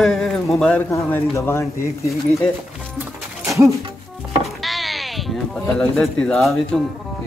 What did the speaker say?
مبارکاں، میری زبان ٹھیک تھی ڳئی ہے۔ پتہ لڳدا تیزاب وچوں۔